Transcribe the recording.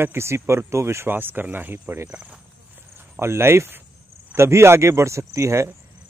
किसी पर तो विश्वास करना ही पड़ेगा और लाइफ तभी आगे बढ़ सकती है।